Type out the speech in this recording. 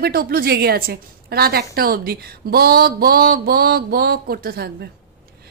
টপলু জেগে আছে রাত 1টা অবধি, বক বক বক বক করতে থাকবে।